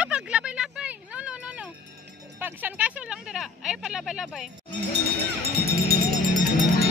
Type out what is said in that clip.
Paglabay-labay. No, no, no, no. Pag sandcastle lang dira. Ay, palabay-labay.